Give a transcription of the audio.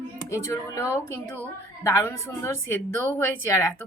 এঁচোড়গুলোও কিন্তু দারুণ সুন্দর সেদ্ধও হয়েছে, আর এত।